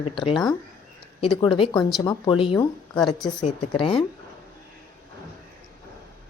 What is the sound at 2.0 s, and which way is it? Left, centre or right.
Speech, centre.